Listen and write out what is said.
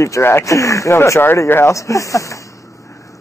Keep track. You have a chart at your house?